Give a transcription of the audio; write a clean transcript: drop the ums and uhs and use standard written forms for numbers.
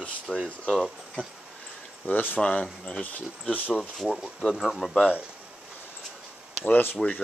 Just stays up. But that's fine. It's just so it doesn't hurt my back. Last week.